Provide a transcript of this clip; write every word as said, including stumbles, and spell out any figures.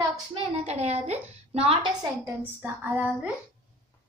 டாக்ஸுமே என்ன கிடையாது, not a sentence தான். அதாவது.